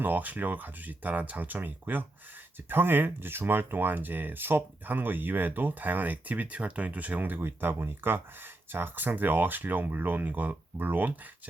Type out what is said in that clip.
어학 실력을 가질 수 있다라는 장점이 있고요. 이제 평일 이제 주말 동안 이제 수업하는 것 이외에도 다양한 activity 활동이 또 제공되고 있다 보니까 이제 학생들의 어학 실력 물론 이제.